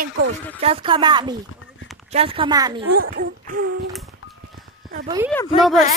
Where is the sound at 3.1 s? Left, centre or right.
Right.